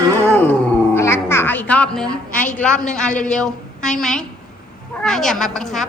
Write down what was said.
รักเปล่าเอาอีกรอบนึงอ่ะอีกรอบนึงเอาเร็วๆให้ไหม นะอย่ามาบังคับ